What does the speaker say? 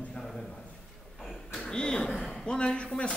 Na verdade. E quando a gente começou